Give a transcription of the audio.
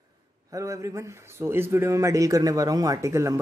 Hello everyone, सो इस video में मैं डील करने वाला हूँ आर्टिकल नंबर।